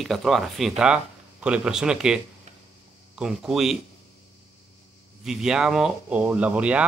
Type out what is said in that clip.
A trovare affinità con le persone con cui viviamo o lavoriamo.